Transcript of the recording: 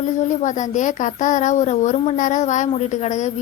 சொல்லி சொல்லி பார்த்தேன், தே கத்தாதடா, ஒரு ஒரு மணி நேரம் வாய மூடிட்டு கிடக்கு.